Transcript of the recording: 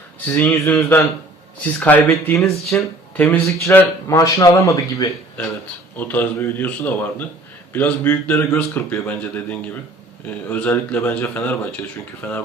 Sizin yüzünüzden siz kaybettiğiniz için temizlikçiler maaşını alamadı gibi. Evet. O tarz bir videosu da vardı. Biraz büyüklere göz kırpıyor bence dediğin gibi. Özellikle bence Fenerbahçe. Çünkü Fenerbahçe